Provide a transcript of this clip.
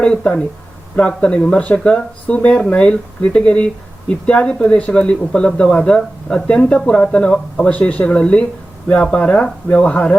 ಪಡೆಯುತ್ತಾನೆ. ಪ್ರಾಕ್ತನ ವಿಮರ್ಶಕ ಸುಮೇರ್, ನೈಲ್, ಕ್ರಿಟಗೆರಿ ಇತ್ಯಾದಿ ಪ್ರದೇಶಗಳಲ್ಲಿ ಉಪಲಬ್ಧವಾದ ಅತ್ಯಂತ ಪುರಾತನ ಅವಶೇಷಗಳಲ್ಲಿ ವ್ಯಾಪಾರ, ವ್ಯವಹಾರ.